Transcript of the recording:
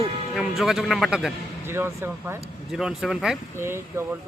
যোগাযোগ নাম্বারটা দেন। 0175 0175 8 double।